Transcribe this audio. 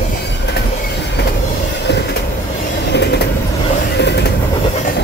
(no speech)